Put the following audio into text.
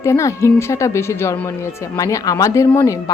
না হিংসাটা বেশি জন্ম নিয়েছে, মানে আমাদের মনে।